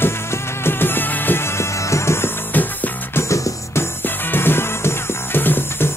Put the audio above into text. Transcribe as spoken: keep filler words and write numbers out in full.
(no speech)